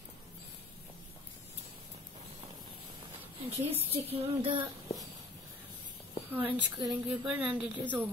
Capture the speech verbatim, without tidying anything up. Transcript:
And she's sticking the orange quilling paper and it is over.